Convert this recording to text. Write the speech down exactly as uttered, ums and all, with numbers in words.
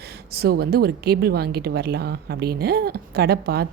So வந்து ஒரு cable வாங்கிட்டு வரலாம் அப்படின்னு கடை பார்த்து.